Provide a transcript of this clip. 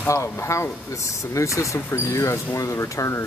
How this is a new system for you as one of the returners.